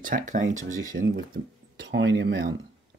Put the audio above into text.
Tack that into position with the tiny amount.